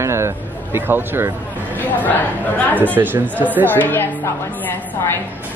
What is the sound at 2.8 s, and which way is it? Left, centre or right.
Speech, right.